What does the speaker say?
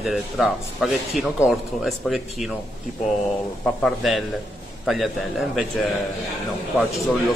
Tra spaghettino corto e spaghettino tipo pappardelle, tagliatelle. Invece no, qua c'è solo lo